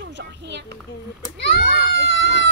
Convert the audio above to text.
Here.